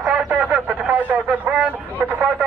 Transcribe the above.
5,000, 35,000 1, 35,000.